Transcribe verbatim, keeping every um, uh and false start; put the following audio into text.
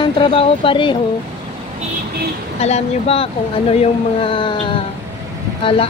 Ang trabaho pareho, alam nyo ba kung ano yung mga ala.